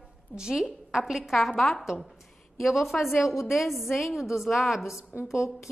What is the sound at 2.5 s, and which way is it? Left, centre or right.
A woman's voice, centre.